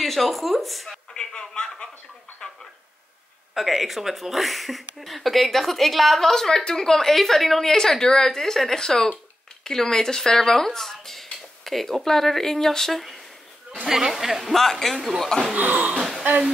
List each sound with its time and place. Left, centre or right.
0.0 s speech: centre
1.1 s a sound: centre
2.4 s telephone: centre
3.5 s a woman's voice: centre
13.8 s speech: centre
14.5 s a woman's voice: centre
15.5 s speech: right
16.0 s speech: centre